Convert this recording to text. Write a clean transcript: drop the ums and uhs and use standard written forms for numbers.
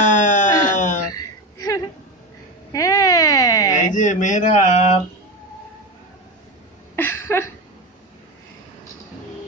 হ্যাঁ, এই যে মেহরাব।